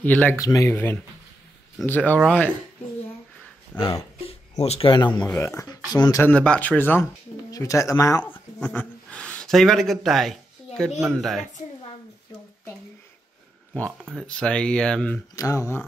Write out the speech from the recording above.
Your leg's moving. Is it all right? Yeah. Oh, what's going on with it? Someone turn the batteries on? Should we take them out? So you've had a good day? Yeah, good Monday. Messing around with your thing. What? It's a, oh, that.